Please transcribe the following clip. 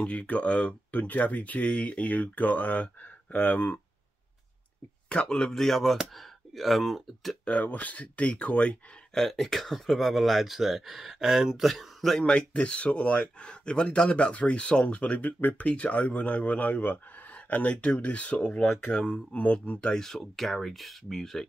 You've got a Punjabi G, you've got a couple of the other what's it, Decoy, a couple of other lads there, and they make this sort of like, they've only done about 3 songs, but they repeat it over and over and over, and they do this sort of like modern day sort of garage music.